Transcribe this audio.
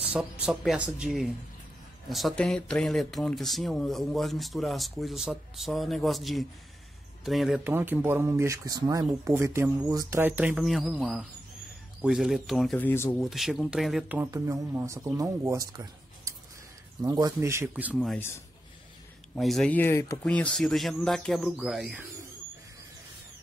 Só peça de... É só tem trem eletrônico assim, eu não gosto de misturar as coisas, só negócio de trem eletrônico, embora eu não mexa com isso mais, mas o povo é teimoso, traz trem pra me arrumar. Coisa eletrônica, vez ou outra, chega um trem eletrônico pra me arrumar, só que eu não gosto, cara. Não gosto de mexer com isso mais. Mas aí, pra conhecido, a gente não dá quebra o gaio.